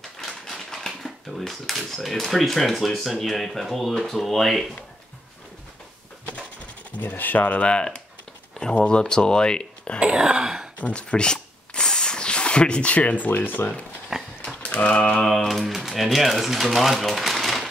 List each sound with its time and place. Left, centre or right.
0.2 s speech: centre
7.0 s speech: left
7.6 s speech: centre
9.9 s wail: centre
10.8 s a sound: left
14.1 s dog: centre
14.6 s typewriter: left
15.2 s speech: centre